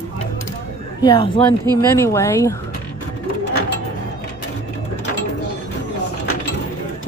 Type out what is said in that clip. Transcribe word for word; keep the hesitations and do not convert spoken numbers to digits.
Yeah, Lentine anyway.